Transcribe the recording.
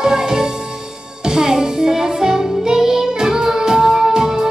Hai să dansăm din nou.